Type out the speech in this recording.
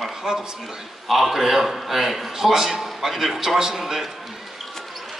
하나도 없습니다. 아, 그래요? 네. 혹시 많이들 걱정하시는데.